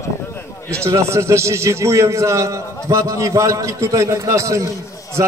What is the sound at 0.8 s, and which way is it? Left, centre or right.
A man's voice, right.